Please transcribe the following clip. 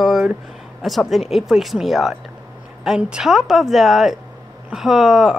or something, it freaks me out. On top of that, her